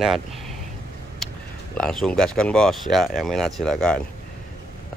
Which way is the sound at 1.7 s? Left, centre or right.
Centre.